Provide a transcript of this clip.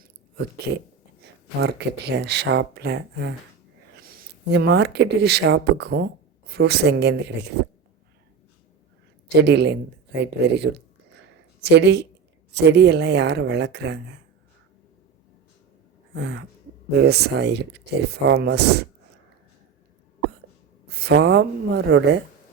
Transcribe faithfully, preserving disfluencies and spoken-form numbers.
Okay, மார்க்கெட்டில், ஷாப்பில். ஆ, இந்த மார்க்கெட்டுக்கு ஷாப்புக்கும் ஃப்ரூட்ஸ் எங்கேருந்து கிடைக்குது? செடியிலேருந்து. Right, very good. செடி செடியெல்லாம் யார் வளர்க்குறாங்க? ஆ, விவசாயிகள். சரி, ஃபார்மர்ஸ். ஃபார்மரோட.